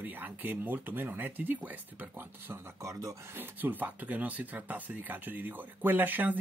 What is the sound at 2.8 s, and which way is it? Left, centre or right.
Speech, right.